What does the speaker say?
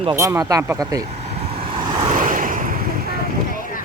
บอกว่ามาตามปกติ